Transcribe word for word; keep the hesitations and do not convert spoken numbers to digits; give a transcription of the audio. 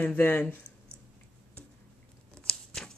And then